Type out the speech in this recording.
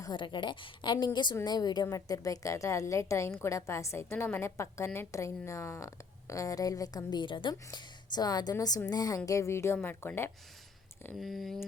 ಹೊರಗಡೆ. ಆ್ಯಂಡ್ ಹಿಂಗೆ ಸುಮ್ಮನೆ ವೀಡಿಯೋ ಮಾಡ್ತಿರ್ಬೇಕಾದ್ರೆ ಅಲ್ಲೇ ಟ್ರೈನ್ ಕೂಡ ಪಾಸ್ ಆಯಿತು. ನಮ್ಮ ಮನೆ ಪಕ್ಕನೇ ಟ್ರೈನ್, ರೈಲ್ವೆ ಕಂಬಿ ಇರೋದು. ಸೊ ಅದನ್ನು ಸುಮ್ಮನೆ ಹಾಗೆ ವೀಡಿಯೋ ಮಾಡಿಕೊಂಡೆ.